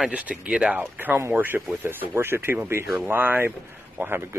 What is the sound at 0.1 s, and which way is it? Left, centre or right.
Speech, right.